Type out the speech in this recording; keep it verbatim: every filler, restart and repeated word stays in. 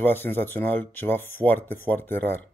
Ceva senzațional, ceva foarte, foarte rar.